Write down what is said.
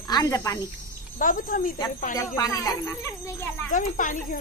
आण जा पाणी. बाबू थांब इथे, मी पाणी त्यात पाणी लागणार. जा, मी पाणी घेऊन.